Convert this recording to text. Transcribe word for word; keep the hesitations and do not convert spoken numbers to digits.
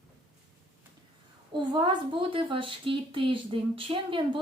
У вас буде важкий тиждень. Чим він буде?